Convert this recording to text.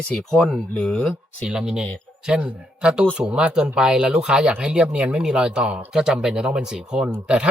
สีพ่นหรือสีลามิเนต เช่น ถ้าตู้สูงมากเกินไปแล้วลูกค้าอยากให้เรียบเนียนไม่มีรอยต่อ ก็จำเป็นจะต้องเป็นสีพ่นแต่ถ้า